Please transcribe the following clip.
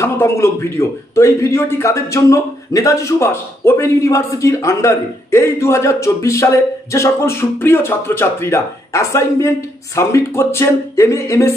সাবধানতামূলক video. তো এই ভিডিওটি কাদের জন্য? নেতাজি সুভাষ ওপেন ইউনিভার্সিটির আন্ডারে এই 2024 সালে যে সকল সুপ্রিয় ছাত্রছাত্রীরা অ্যাসাইনমেন্ট সাবমিট করছেন MA MSc।